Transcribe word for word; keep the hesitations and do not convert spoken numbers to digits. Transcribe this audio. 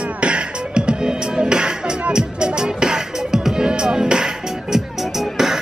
Понятно, что так.